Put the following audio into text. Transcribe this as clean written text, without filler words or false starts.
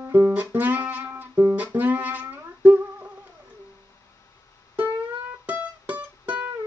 (no speech)